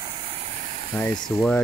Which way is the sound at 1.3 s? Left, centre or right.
Left.